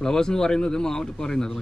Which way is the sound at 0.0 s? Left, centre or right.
Centre.